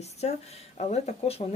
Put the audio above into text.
Місця, але також вони.